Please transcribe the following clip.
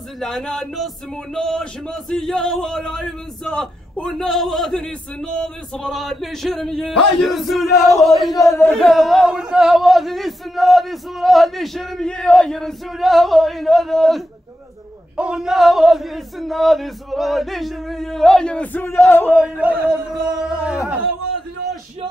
Lɛna nnas munac masiya wala ibnsa. Unna wa ten-issennaḍ iṣber alli cermyi. Ay Rasul wa ila la, unna wa ten-issennaḍ iṣber alli cermyi. Ay Rasul wa ila la. Unna wa ten-issennaḍ iṣber alli cermyi. Ay Rasul wa ila la.